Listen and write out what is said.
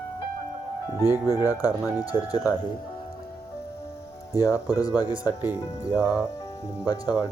वेगवेगळ्या कारणांनी चर्चेत आहे. या परसबागेसाठी या लिंबाच्या.